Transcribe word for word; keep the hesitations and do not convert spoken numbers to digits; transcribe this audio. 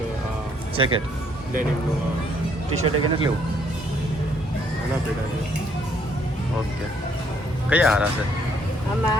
આ jacket. ડેનિમનું. T shirt કે નથી લેવું? ઘણા પેટા છે. ઓકે, કયા હારા છે? આમાં.